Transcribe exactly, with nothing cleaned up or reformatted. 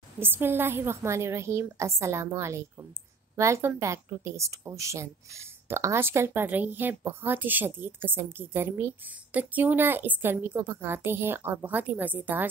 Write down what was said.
बिस्मिल्लाहिर्रहमानिर्रहीम, अस्सलामुअलैकुम। Welcome back to Taste Ocean. तो आजकल पड़ रही है बहुत ही शदीद किस्म की गर्मी, तो क्यों ना इस गर्मी को भगाते हैं और बहुत ही मज़ेदार।